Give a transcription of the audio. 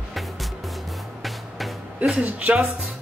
This is just